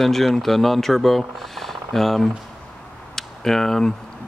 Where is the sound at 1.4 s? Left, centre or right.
Centre.